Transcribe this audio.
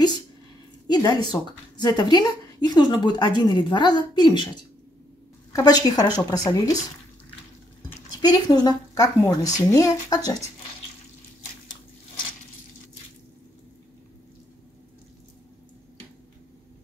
И дали сок. За это время их нужно будет один или два раза перемешать. Кабачки хорошо просолились. Теперь их нужно как можно сильнее отжать.